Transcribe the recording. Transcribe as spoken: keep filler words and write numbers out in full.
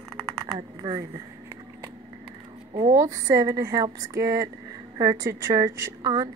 At nine. Old Seven helps get her to church on.